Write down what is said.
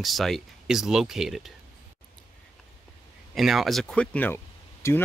Site is located. And now, as a quick note, do